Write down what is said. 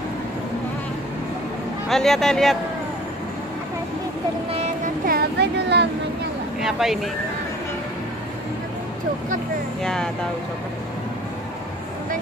Ayo lihat, ayo lihat. Ada Spiderman, ada apa itu namanya nggak? Ini apa ini? Joker. Ya, tahu Joker.